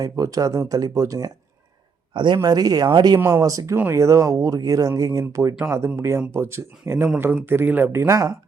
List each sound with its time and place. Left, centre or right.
0.0 s speech: right
2.1 s a man's voice: right
3.4 s speech: right
8.0 s speech: right